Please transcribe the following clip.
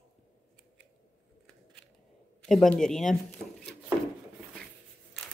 E bandierine.